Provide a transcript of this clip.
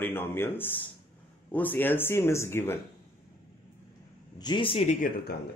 Polynomials whose LCM is given. GCD கேட்டிருக்காங்க.